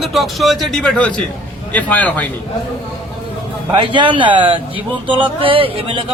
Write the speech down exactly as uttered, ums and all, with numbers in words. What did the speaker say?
Talk show হয়েছে, debate হয়েছে, FIR হয়নি। ভাইজান, আহ, জীবনতলাতে এমএলএ।